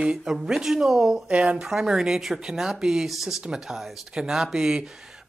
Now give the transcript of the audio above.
The original and primary nature cannot be systematized, cannot be